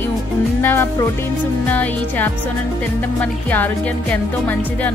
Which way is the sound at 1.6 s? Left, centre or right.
Centre.